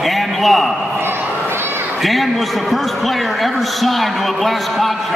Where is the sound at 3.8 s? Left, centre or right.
Centre.